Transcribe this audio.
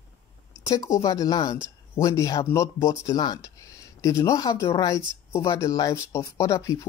Take over the land when they have not bought the land. They do not have the right over the lives of other people.